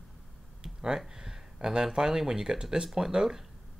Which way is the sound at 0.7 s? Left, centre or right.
Centre.